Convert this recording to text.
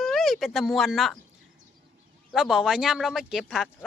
ย เป็นตาม่วนเนาะ ลาวบอกว่ายามลาวมาเก็บผัก ล